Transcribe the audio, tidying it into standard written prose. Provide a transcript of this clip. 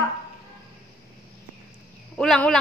Ulang, ulang.